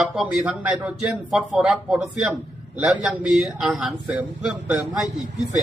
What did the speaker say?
ก็มีทั้งไนโตรเจนฟอสฟอรัสโพแทสเซียม แล้วยังมีอาหารเสริมเพิ่มเติมให้อีกพิเศษ